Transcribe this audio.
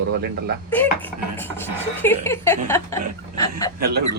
പോലെ ഉണ്ടല്ലോ. എല്ലാം.